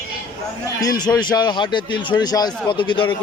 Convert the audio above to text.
তিল সরিষার হাটে তিল সরিষা আজ কত কি দরে?